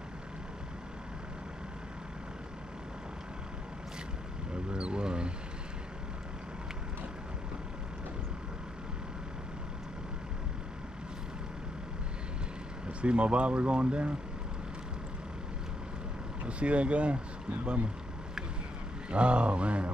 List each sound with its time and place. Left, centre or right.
4.7 s speech: right
12.8 s speech: right
16.4 s speech: right
19.0 s speech: right